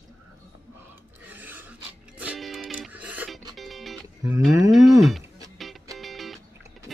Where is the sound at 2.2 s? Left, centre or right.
Centre.